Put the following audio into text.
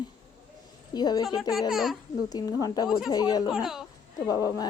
কীভাবে কেটে গেল 2-3 ঘন্টা বোঝাই গেল না। তো বাবা মা।